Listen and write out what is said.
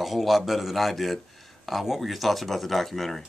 A whole lot better than I did. What were your thoughts about the documentary?